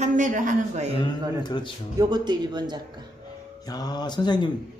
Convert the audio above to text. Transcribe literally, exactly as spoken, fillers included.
판매를 하는 거예요. 음, 이거를. 그렇죠. 요것도 일본 작가. 야, 선생님.